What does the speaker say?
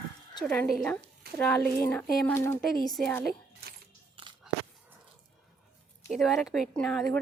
చూడండి, ఇలా రాళ్ళు ఏమన్నా ఉంటే తీసేయాలి. ఇదివరకు పెట్టిన అది కూడా.